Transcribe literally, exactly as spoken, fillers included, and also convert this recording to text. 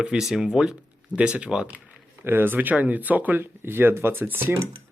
вісім вольт, десять ват. Е, Звичайний цоколь Е двадцять сім.